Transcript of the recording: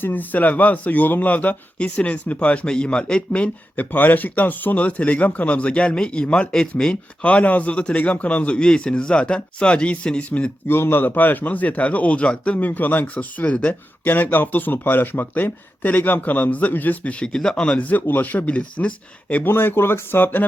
Hisseler varsa yorumlarda hissenin ismini paylaşmayı ihmal etmeyin ve paylaştıktan sonra da Telegram kanalımıza gelmeyi ihmal etmeyin. Hala hazırda Telegram kanalımıza üyeyseniz zaten sadece hissenin ismini yorumlarda paylaşmanız yeterli olacaktır. Mümkün olan kısa sürede de genellikle hafta sonu paylaşmaktayım. Telegram kanalımızda ücretsiz bir şekilde analize ulaşabilirsiniz. Buna ek olarak sahiplenen